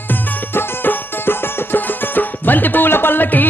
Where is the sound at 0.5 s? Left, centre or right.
Left.